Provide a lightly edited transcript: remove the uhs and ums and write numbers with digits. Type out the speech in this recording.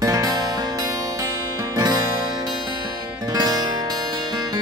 (no speech)